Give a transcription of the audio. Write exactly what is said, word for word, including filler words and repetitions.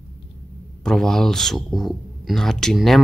Provalili su u, znači, ne.